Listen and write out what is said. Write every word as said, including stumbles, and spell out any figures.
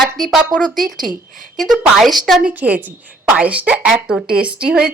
চাটনি পাঁপড় অব্দি ঠিক, কিন্তু পায়েসটা আমি খেয়েছি, পায়েসটা এত টেস্টি হয়েছে।